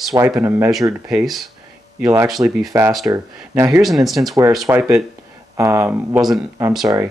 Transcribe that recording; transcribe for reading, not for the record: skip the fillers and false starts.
Swipe in a measured pace. You'll actually be faster. Now here's an instance where Swypit wasn't, I'm sorry,